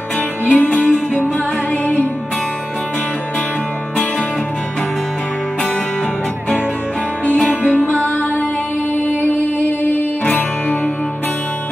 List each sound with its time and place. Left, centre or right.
0.5 s music: left
7.2 s music: left